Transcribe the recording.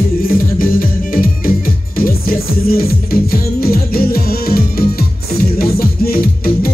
Sevmadilar, o'zgasini tanladilar. Seva baxtli.